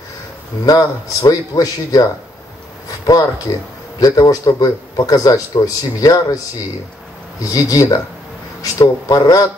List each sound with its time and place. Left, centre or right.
0.7 s a man's voice: left
4.0 s a man's voice: left
7.5 s a man's voice: left